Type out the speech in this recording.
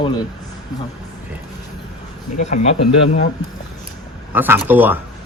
เลยนะครับ นี่ก็ขันน็อตเหมือนเดิมนะครับ เอาสามตัว